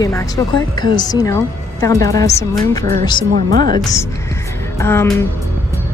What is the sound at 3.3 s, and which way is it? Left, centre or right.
Speech, right.